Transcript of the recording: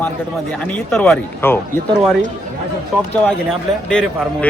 मार्केटमध्ये आणि इतर वारी. इतर वारी अशा टॉपच्या वाघिणी आपल्या डेअरी फार्मवर.